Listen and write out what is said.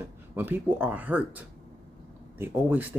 When people are hurt, they always stay.